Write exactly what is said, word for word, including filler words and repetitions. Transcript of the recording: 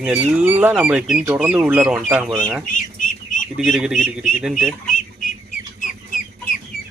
இங்கே எல்லாம் நம்மளை பின் தொடர்ந்து உள்ளார வந்துட்டாங்க பாருங்க. கிட்டு கிட்டு கிட்டு கிட்டு கிட்டு கிட்டுன்ட்டு.